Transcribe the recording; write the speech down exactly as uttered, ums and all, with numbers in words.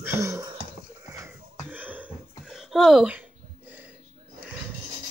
Oh.